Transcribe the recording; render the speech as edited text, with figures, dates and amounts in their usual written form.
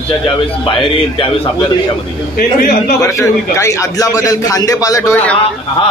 ज्यावेळेस बाहेर येईल त्यावेळेस आपल्या लक्षामध्ये येईल. बरं, काही अदलाबदल, खांदेपालट होईल यामध्ये? हा.